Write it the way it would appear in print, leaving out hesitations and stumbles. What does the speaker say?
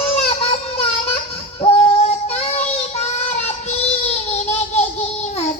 ಬಂಧನ. ಓ ತಾಯಿ ಭಾರತಿ, ನಿನಗೆ ಜೀವದ.